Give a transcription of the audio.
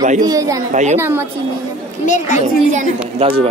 भाइ हो? भाइ हो? म चिन्दिनँ। मेरो दाजुभाइ।